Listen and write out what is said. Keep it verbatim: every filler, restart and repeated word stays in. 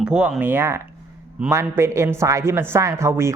พวกนี้ มันเป็นเอนไซม์ที่มันสร้างทวี